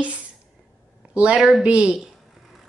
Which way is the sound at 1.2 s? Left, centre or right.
Right.